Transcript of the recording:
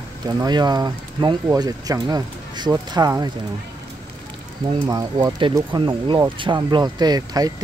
Cov no yog Hmoob ua tseem tseem na, suab thaj na cov no. Hmoob mas ua tej lub qhob noom loj tshaj Nplog tej Thaib.